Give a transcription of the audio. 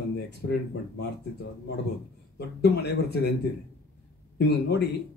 ಒಂದು ಎಕ್ಸ್ಪೆರಿಮೆಂಟ್ ಮಾಡ್ತಿದ್ರು, ಅದು ಮಾಡ್ಬೋದು. ದೊಡ್ಡ ಮಳೆ ಬರ್ತಿದೆ ಅಂತಿದೆ ನಿಮಗೆ ನೋಡಿ.